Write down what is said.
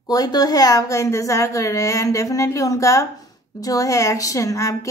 कोई तो है आपका इंतज़ार कर रहे हैं एंड डेफिनेटली उनका जो है एक्शन आपके।